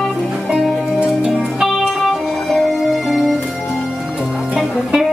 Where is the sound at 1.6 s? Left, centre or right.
Centre.